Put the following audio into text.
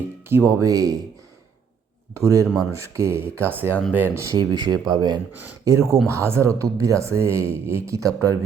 কিভাবে দূরের মানুষকে কাছে আনবেন সেই বিষয়ে পাবেন। এরকম হাজারো তদবির আছে এই কিতাবটার।